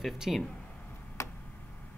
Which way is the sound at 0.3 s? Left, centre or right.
Centre.